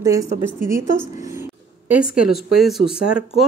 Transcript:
De estos vestiditos es que los puedes usar con